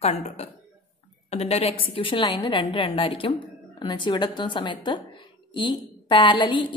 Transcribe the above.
അതിന്റെ ഒരു execution line രണ്ട് രണ്ടായിരിക്കും. എന്ന് വെച്ചാൽ ഇവിടെ എത്തുന്ന സമയത്ത് ഈ പാരലലി.